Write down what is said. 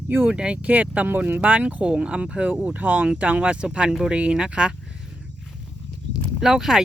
อยู่ในเขตตำบลบ้านโขงอำเภออู่ทองจังหวัดสุพรรณบุรีนะคะ เราขาย